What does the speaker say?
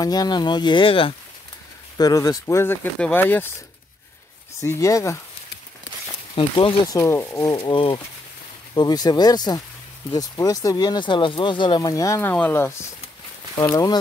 Mañana no llega, pero después de que te vayas, sí llega. Entonces, o viceversa, después te vienes a las 2 de la mañana o a la 1.